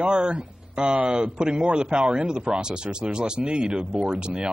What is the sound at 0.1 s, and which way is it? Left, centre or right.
Speech, right.